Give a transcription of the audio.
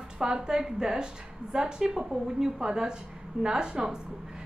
W czwartek deszcz zacznie po południu padać na Śląsku.